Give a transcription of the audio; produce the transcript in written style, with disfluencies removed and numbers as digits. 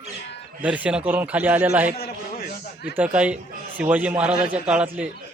दर्शन करून खाली आलेला आहे. इथं काही शिवाजी महाराजाच्या काळातले.